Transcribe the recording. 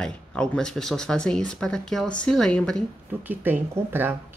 Algumas pessoas fazem isso para que elas se lembrem do que tem que comprar,